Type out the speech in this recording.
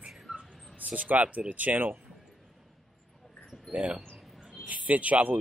Subscribe to the channel. Yeah. Fit Travel.